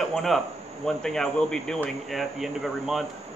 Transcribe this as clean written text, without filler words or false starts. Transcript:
One up. One thing I will be doing at the end of every month,